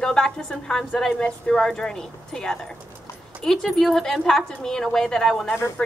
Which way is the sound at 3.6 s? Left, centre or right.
Centre.